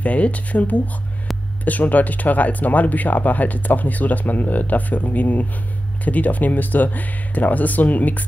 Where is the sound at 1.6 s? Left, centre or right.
Left.